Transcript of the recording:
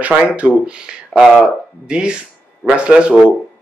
Trying to, these wrestlers will